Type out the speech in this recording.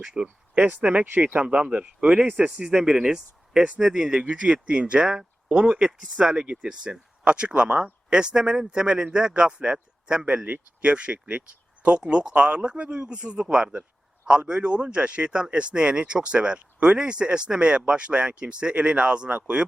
Esnemek şeytandandır. Öyleyse sizden biriniz esnediğinde gücü yettiğince onu etkisiz hale getirsin. Açıklama: Esnemenin temelinde gaflet, tembellik, gevşeklik, tokluk, ağırlık ve duygusuzluk vardır. Hal böyle olunca şeytan esneyeni çok sever. Öyleyse esnemeye başlayan kimse elini ağzına koyup